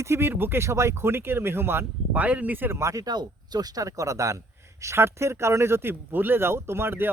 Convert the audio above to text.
পৃথিবীর বুকে সবাই ক্ষণিকের মেহমান, পায়ের নিচের মাটিটাও চোষ্টার করা দান। স্বার্থের কারণে যদি বলে যাও তোমার দেয়া।